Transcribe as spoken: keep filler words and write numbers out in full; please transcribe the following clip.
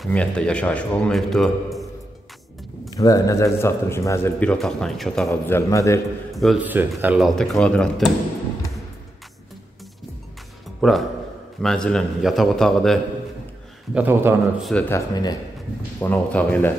Ümumiyyətlə yaşayış olmayıbdır. Və nəzərinizə çatdırım ki, mənzil bir otaqdan iki otağa düzəlmədir. Ölçüsü əlli altı kvadratdır. Bura mənzilin yataq otağıdır. Yataq otağının ölçüsü də təxmini qonaq otağı ilə.